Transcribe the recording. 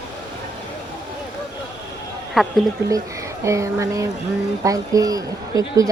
হাত তুলে তুলে মানে পায়েলকে একটু।